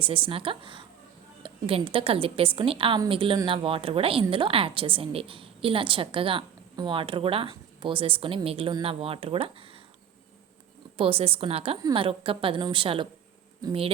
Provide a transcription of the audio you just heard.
వేసేసినాక గంటితో కలిదిప్పేసుకుని ఆ మిగిలిన వాటర్ కూడా ఇందులో యాడ్ చేసేయండి. ఇలా చక్కగా వాటర్ కూడా పోసేసుకుని మిగిలిన వాటర్ కూడా పోసేసుకున్నాక మరొక 10 నిమిషాలు మీడియం.